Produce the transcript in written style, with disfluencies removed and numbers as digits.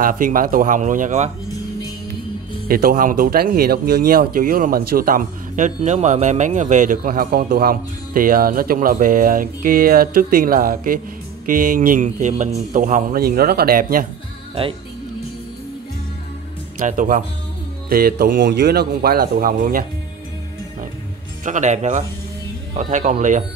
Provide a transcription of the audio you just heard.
Phiên bản tụ hồng luôn nha các bác. Thì tụ hồng tụ trắng thì nó cũng như nhau, chủ yếu là mình sưu tầm. Nếu mà may mắn về được con tụ hồng thì nói chung là về cái trước tiên là cái nhìn thì mình tụ hồng nó nhìn nó rất là đẹp nha. Đấy. Đây tụ hồng. Thì tụ nguồn dưới nó cũng phải là tụ hồng luôn nha. Đấy, rất là đẹp nha các bác. Có thấy con ly không?